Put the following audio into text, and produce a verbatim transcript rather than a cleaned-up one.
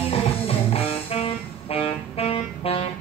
(no speech)